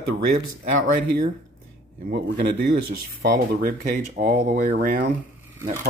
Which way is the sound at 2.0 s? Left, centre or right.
Right.